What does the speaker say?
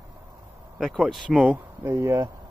They're quite small. They